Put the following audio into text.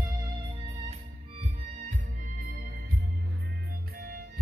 (no speech)